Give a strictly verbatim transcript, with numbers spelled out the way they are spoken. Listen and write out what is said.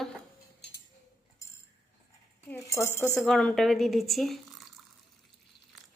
কষকষে গরমটা দিয়ে দিচ্ছি।